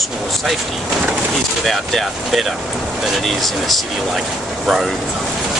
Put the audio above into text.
Safety is without doubt better than it is in a city like Rome.